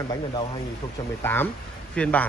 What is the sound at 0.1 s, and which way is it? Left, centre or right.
Speech, centre.